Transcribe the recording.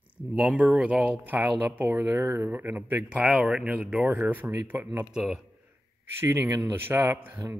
Lumber was all piled up over there in a big pile right near the door here for me putting up the sheeting in the shop. And